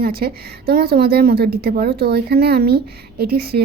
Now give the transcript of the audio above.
আছে, তোমরা তোমাদের মতো দিতে পারো। তো এখানে আমি এটি সিলেক্ট।